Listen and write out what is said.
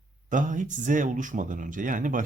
Daha hiç Z oluşmadan önce, yani